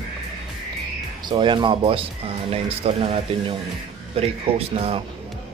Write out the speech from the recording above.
So ayan mga boss, na-install na natin yung brake hose na.